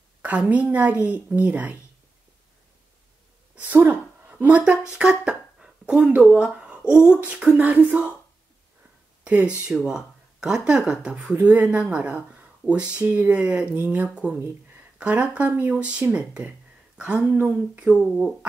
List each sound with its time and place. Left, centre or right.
0.2 s a woman's voice: centre
3.5 s a woman's voice: right
9.2 s speech: centre
17.4 s a woman's voice: right
18.0 s speech: centre